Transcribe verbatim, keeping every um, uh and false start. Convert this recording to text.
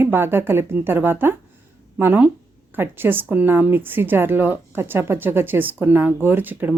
బాగా కలిపిన తర్వాత మనం కట్ చేసుకున్న మిక్సీ జార్లో కచ్చాపచ్చగా చేసుకున్న గోరుచిక్కుడు.